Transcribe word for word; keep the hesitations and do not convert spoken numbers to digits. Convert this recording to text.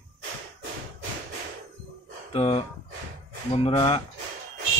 তো বন্ধুরা।